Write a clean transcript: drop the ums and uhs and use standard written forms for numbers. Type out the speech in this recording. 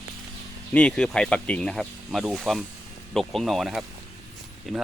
นี่คือไผ่ปักกิ่งนะครับ มาดูความดกของหน่อนะครับ เห็นไหมครับ